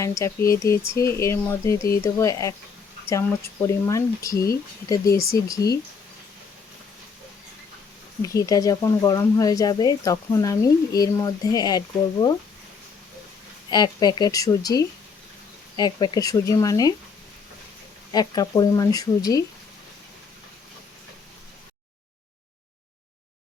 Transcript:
Pan চাপিয়ে দিয়েছি, এর মধ্যে দিয়ে দেবো 1 চামচ পরিমাণ ঘি, এটা দেশি ঘি। ঘিটা যখন গরম হয়ে যাবে তখন আমি এর মধ্যে অ্যাড করব 1 প্যাকেট সুজি। 1 প্যাকেট সুজি মানে 1 কাপ পরিমাণ সুজি।